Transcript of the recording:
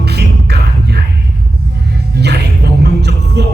คิดการใหญ่ ใหญ่กว่ามึงจะควบ